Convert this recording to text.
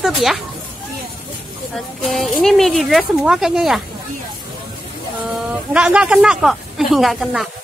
Tutup ya. Oke, ini midi dress semua kayaknya ya? Nggak kena kok. Nggak kena.